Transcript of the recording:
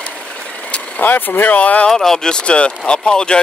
Alright, from here on out, I'll just apologize.